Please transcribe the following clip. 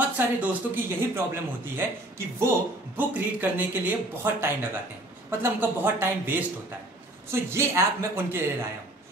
बहुत सारे दोस्तों की यही प्रॉब्लम होती है कि वो बुक रीड करने के लिए बहुत टाइम लगाते हैं, मतलब उनका बहुत टाइम वेस्ट होता है। सो ये ऐप मैं उनके लिए लाया हूँ।